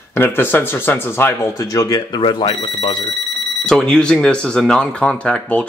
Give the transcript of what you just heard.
And if the sensor senses high voltage, you'll get the red light with the buzzer. So when using this as a non-contact voltage